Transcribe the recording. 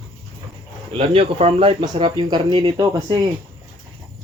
Alam nyo, ka-farm life, masarap yung karne nito kasi.